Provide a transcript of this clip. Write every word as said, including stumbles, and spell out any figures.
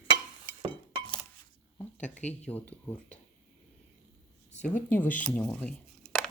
Ось такий йогурт. Сьогодні вишньовий.